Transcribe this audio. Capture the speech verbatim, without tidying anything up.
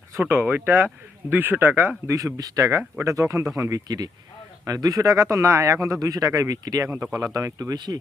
ছোটো, ওইটা দুইশো টাকা, দুইশো বিশ টাকা, ওটা যখন তখন বিক্রি। মানে দুইশো টাকা তো না, এখন তো দুইশো টাকায় বিক্রি, এখন তো কলার দাম একটু বেশি।